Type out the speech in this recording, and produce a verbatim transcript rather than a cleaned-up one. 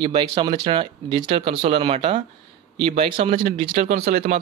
ఈ బైక్ సంబంధించిన digital console అనమాట. ఈ బైక్ సంబంధించిన డిజిటల్ కన్సోల్ అయితే మాత్రం.